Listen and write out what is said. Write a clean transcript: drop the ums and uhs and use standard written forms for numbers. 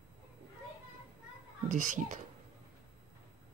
d thêta.